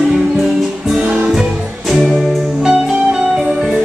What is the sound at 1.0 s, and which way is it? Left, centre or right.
Music, right.